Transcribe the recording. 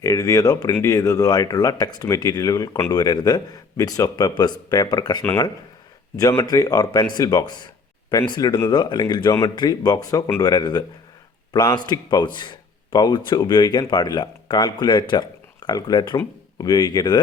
എഴുതിയതോ print ചെയ്തതോ ആയിട്ടുള്ള text മെറ്റീരിയലുകൾ കൊണ്ടുവരരുത്. Bits of papers, paper കഷ്ണങ്ങൾ. Geometry or pencil box, pencil ഇടുന്നതോ അല്ലെങ്കിൽ ജോമെട്രി ബോക്സോ കൊണ്ടുവരരുത്. Plastic pouch, pouch ഉപയോഗിക്കാൻ പാടില്ല. കാൽക്കുലേറ്റർ, കാൽക്കുലേറ്ററും ഉപയോഗിക്കരുത്.